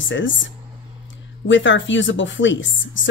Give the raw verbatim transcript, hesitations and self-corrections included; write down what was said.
With our fusible fleece. So